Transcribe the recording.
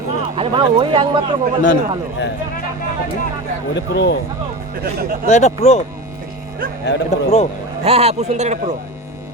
আরে ভাই, ওই একমাত্র গোপাল না, না। ভালো। ওটা প্রো। এটা প্রো। হ্যাঁ, এটা প্রো। হ্যাঁ হ্যাঁ, পুষ্পন্দর এটা প্রো।